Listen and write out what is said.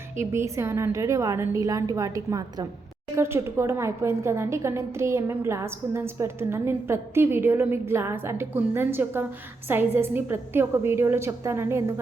ఈ B700 వాడండి ఇలాంటి వాటికి మాత్రం. ఇక్కడ చుట్టుకోవడం అయిపోయింది కదండి. ఇక్కడ నేను 3 mm గ్లాస్ కుందన్స్ పెడుతున్నాను. నేను ప్రతి వీడియోలో మీకు గ్లాస్ అంటే కుందన్స్ యొక్క సైజెస్ని ప్రతి ఒక్క వీడియోలో చెప్తానండి. ఎందుకంటే